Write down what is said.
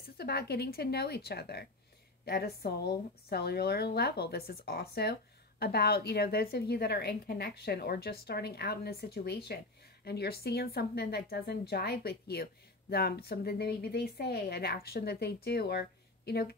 This is about getting to know each other at a soul cellular level. This is also about, you know, those of you that are in connection or just starting out in a situation and you're seeing something that doesn't jive with you, something that maybe they say, an action that they do, or, you know,